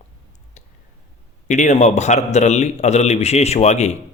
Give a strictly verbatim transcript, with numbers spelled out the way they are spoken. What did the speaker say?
ಇಡೀ ನಮ್ಮ ಭಾರತದಲ್ಲಿ, ಅದರಲ್ಲಿ ವಿಶೇಷವಾಗಿ.